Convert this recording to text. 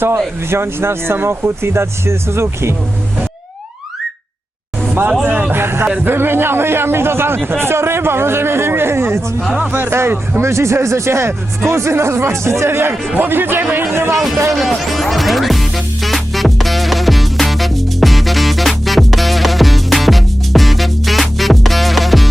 To wziąć nasz samochód i dać Suzuki. Wymieniamy ja mi to tam wsio ryba, możemy wymienić. Ej, myślicie, że się wkurzy nasz właściciel, jak podjedziemy innym autem?